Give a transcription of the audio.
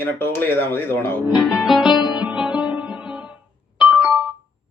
ഇങ്ങനെ ടോഗിൾ ചെയ്താൽ മതി, ഇത് ഓണാവും.